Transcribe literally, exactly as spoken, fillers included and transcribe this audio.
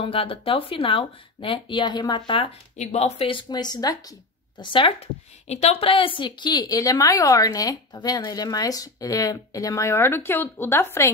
Alongado até o final, né? E arrematar igual fez com esse daqui, tá certo? Então, pra esse aqui, ele é maior, né? Tá vendo? Ele é mais, ele é, ele é maior do que o, o da frente.